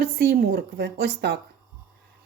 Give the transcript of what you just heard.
Порції моркви. Ось так.